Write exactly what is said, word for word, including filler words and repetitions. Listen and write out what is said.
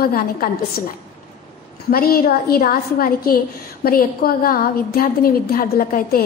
ఎక్కువగానే కనిపిస్తున్నాయి. మరి ఈ రాశి వారికి మరి ఎక్కువగా విద్యార్థిని విద్యార్థులకైతే.